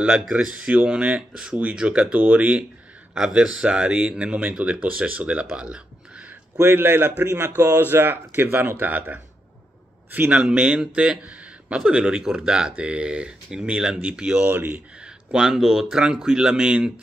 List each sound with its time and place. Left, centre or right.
0.3 s speech: centre
3.2 s speech: centre
6.6 s a man's voice: right
10.3 s speech: right
14.5 s speech: right
15.3 s speech: centre